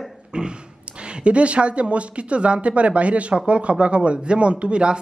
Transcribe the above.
এদের সাহায্যে মস্তিষ্ক জানতে পারে বাইরের সকল খবরাখবর। যেমন তুমি